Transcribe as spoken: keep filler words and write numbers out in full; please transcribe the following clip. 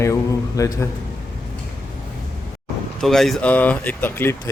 એવું લે છે. તો ગાઈઝ, એક તકલીફ થઈ.